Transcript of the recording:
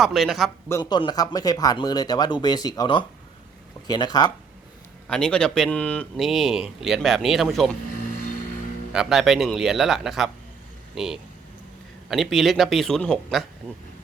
อบเลยนะครับ เบื้องต้นนะครับ ไม่เคยผ่านมือเลยแต่ว่าดู basic เอาเนาะ โอเคนะครับ อันนี้ก็จะเป็นนี่เหรียญแบบนี้ท่านผู้ชม ครับได้ไป1เหรียญแล้วล่ะนะครับ นี่ อันนี้ปีลึกนะปี06นะ